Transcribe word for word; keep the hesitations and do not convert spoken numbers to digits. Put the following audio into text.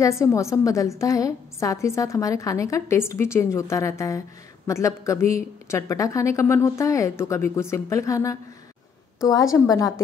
जैसे मौसम बदलता है साथ ही साथ हमारे खाने का टेस्ट भी चेंज होता रहता है। मतलब कभी चटपटा खाने का मन होता है तो कभी कुछ सिंपल खाना। तो आज हम बनाते।